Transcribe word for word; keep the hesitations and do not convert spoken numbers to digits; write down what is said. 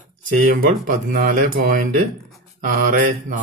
ചെയ്യുമ്പോൾ പതിനാല് പോയിന്റ് ആറ്.